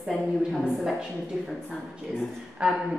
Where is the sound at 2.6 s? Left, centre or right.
Centre.